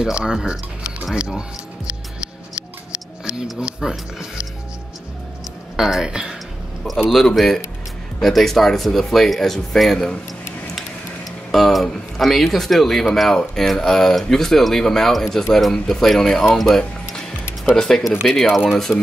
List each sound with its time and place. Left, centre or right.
0.0 s speech: centre
3.5 s speech: centre
5.8 s speech: centre
7.1 s speech: centre
11.5 s speech: centre